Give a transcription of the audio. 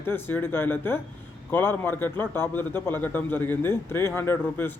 అయితే సీడ్ కాయలు అయితే కోలార్ మార్కెట్లో టాప్ ధర అయితే పలకటం జరిగింది. 300 రూపీస్.